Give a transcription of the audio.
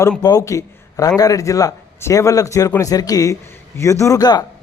6:15కి రంగారెడ్డి జిల్లా చేవెళ్లకు చేరుకునేసరికి ఎదురుగా